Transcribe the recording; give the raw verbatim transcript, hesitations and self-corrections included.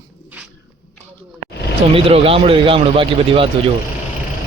તો મિત્રો, ગામડું ગામડું, બાકી બધી વાતો જો.